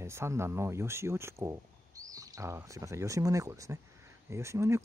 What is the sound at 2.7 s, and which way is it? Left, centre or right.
Speech, right.